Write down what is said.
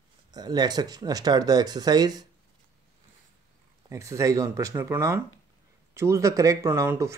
Let's start the exercise. Exercise on personal pronoun. Choose the correct pronoun to